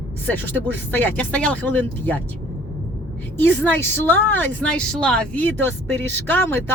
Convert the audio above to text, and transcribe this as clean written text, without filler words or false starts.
Все, що ж ти будеш стояти? Я стояла хвилин 5. І знайшла відео з пиріжками.